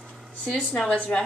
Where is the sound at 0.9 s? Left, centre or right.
Left.